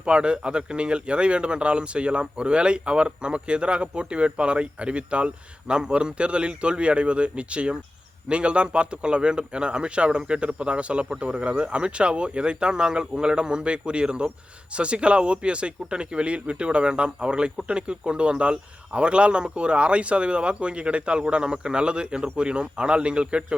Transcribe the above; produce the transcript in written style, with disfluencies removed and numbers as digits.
அதற்கு நீங்கள் எதை வேண்டுமென்றாலும் செய்யலாம். ஒருவேளை அவர் நமக்கு எதிராக போட்டி வேட்பாளரை அறிவித்தால் நாம் வரும் தேர்தலில் தோல்வி அடைவது நிச்சயம். நீங்கள் தான் பார்த்து கொள்ள வேண்டும் என அமித்ஷாவிடம் கேட்டிருப்பதாக சொல்லப்பட்டு வருகிறது. அமித்ஷாவோ, இதைத்தான் நாங்கள் உங்களிடம் முன்பே கூறியிருந்தோம். சசிகலா ஓபிஎஸ்ஐ கூட்டணிக்கு வெளியில் விட்டுவிட வேண்டாம். அவர்களை கூட்டணிக்கு கொண்டு வந்தால் அவர்களால் நமக்கு ஒரு 0.5% வாக்கு வங்கி கிடைத்தால் கூட நமக்கு நல்லது என்று கூறினோம். ஆனால் நீங்கள் கேட்க.